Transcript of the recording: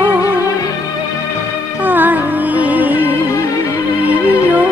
愛よ。